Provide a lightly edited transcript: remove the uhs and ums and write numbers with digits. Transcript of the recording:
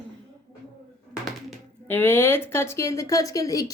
Evet, kaç geldi, kaç geldi?